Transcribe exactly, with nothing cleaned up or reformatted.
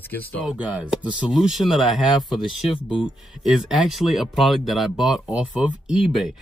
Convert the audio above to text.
Let's get started. So guys, the solution that I have for the shift boot is actually a product that I bought off of eBay.